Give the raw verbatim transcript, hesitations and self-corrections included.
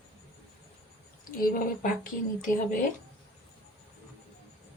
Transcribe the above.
এইভাবে পাকিয়ে নিতে হবে।